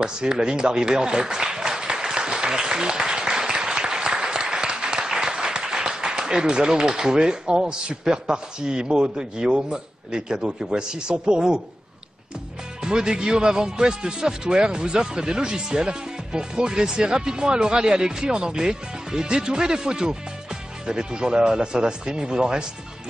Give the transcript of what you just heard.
Passer la ligne d'arrivée en tête. Merci. Et nous allons vous retrouver en super partie. Maud, Guillaume, les cadeaux que voici sont pour vous. Maud et Guillaume, AvanQuest Software vous offre des logiciels pour progresser rapidement à l'oral et à l'écrit en anglais et détourer des photos. Vous avez toujours la Soda Stream, il vous en reste?